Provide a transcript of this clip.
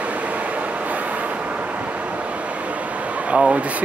Oh, this